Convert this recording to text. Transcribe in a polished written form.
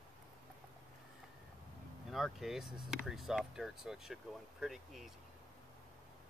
In our case, this is pretty soft dirt, so it should go in pretty easy.